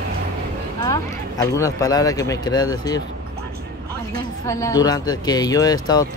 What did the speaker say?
¿Ah? Algunas palabras que me quieras decir. Algunas palabras. Durante que yo he estado.